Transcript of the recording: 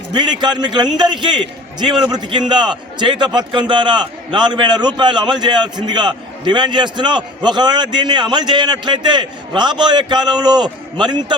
బీడీ కార్మికులందరికీ జీవన భృతి కింద చేయూత పథకం ద్వారా 4,000 రూపాయలు అమలు చేయాల్సిందిగా డిమాండ్ చేస్తున్నాం. ఒకవేళ దీన్ని అమలు చేయనట్లయితే రాబోయే కాలంలో మరింత